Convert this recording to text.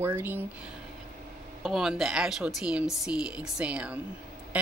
Wording on the actual TMC exam.